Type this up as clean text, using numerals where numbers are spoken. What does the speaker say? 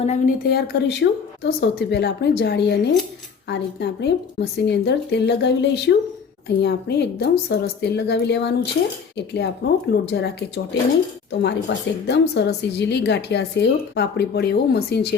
બનાવીને તૈયાર કરીશું. તો સૌથી પહેલાં આપણે જાળી અને આ રીતના આપણે મશીનની અંદર તેલ લગાવી લઈશું. અહીંયા આપણે એકદમ સરસ તેલ લગાવી લેવાનું છે, એટલે આપણો લોટ જરા કે ચોટે નહીં. તો મારી પાસે એકદમ સરસ ઇઝીલી ગાંઠિયા, સેવ, પાપડી પડે એવું મશીન છે.